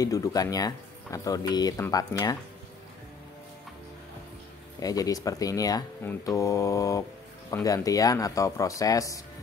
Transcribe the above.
Dudukannya atau di tempatnya ya. Jadi seperti ini ya untuk penggantian atau proses.